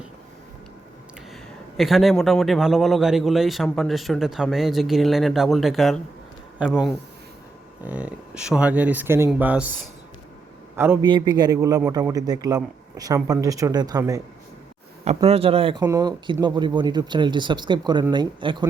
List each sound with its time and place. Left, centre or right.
1.7 s a man's voice: centre
10.8 s speech: centre